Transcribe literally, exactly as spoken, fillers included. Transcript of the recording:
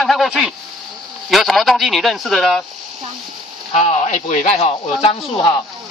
看过去，有什么东西你认识的呢？好，哎，不会歹吼，有樟树哈。